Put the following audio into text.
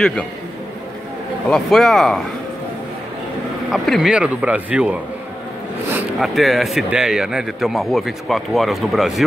Ela foi a primeira do Brasil a ter essa ideia, né, de ter uma rua 24 horas no Brasil.